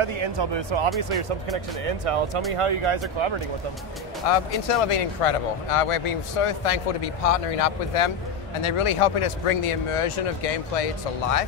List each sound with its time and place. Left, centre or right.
0.0 s speech: right
4.3 s speech: left